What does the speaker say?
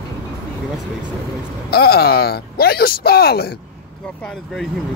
Get my space. Have a nice day. Uh-uh. Why are you smiling? Because I find it very humorous.